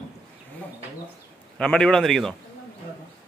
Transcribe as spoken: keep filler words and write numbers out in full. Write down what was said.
അമ്മാടി ഇവിടെ വന്നിരിക്കുന്നോ?